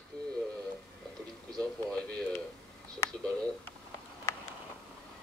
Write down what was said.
Peu à Pauline Cousin pour arriver sur ce ballon.